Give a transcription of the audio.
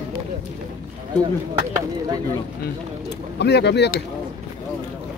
Amni yak, amni yak.